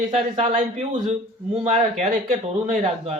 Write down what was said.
સારી સા લાઈન પીવું છું. હું મારા ઘેર એક ઢોરું નહીં રાખતો.